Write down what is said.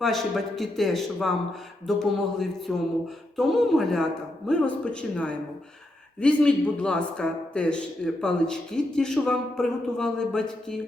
Ваші батьки теж вам допомогли в цьому. Тому, малята, ми розпочинаємо. Візьміть, будь ласка, теж палички, ті, що вам приготували батьки.